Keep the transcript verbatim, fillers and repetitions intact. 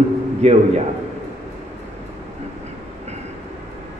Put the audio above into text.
घेवया.